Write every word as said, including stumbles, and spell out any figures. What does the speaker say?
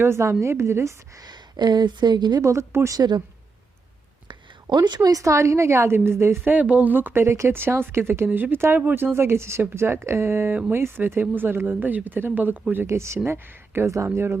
Gözlemleyebiliriz ee, sevgili balık burçları. on üç Mayıs tarihine geldiğimizde ise bolluk, bereket, şans gezegeni Jüpiter burcunuza geçiş yapacak. Ee, Mayıs ve Temmuz aralığında Jüpiter'in balık burcu geçişini gözlemliyor.